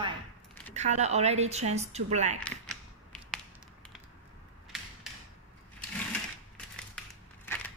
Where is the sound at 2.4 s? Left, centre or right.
Centre.